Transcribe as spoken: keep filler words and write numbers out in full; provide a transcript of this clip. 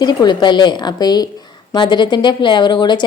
ഇത്തിരി പുളിപ്പല്ലേ, അപ്പോൾ ഈ മധുരത്തിന്റെ ഫ്ലേവർ കൂടെ.